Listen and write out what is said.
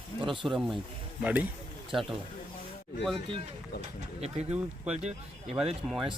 Parashuram Maiti. বাড়ি? চাটলা। Quality, effective quality, average.